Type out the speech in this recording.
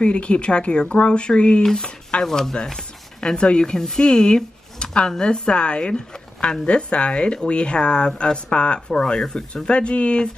For you to keep track of your groceries. I love this. And so you can see on this side, we have a spot for all your fruits and veggies.